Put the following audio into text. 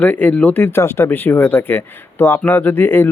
এই লতির চাষটা বেশি হয়ে থাকে। তো আপনারা যদি এই